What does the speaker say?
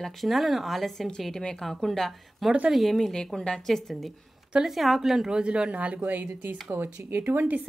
లక్షణాలను ఆలస్యం చేయటమే కాకుండా ముడతలు ఏమీ లేకుండా చేస్తుంది. తులసి ఆకులను రోజులో 4-5 తీసుకోవచ్చు. ఎటువంటి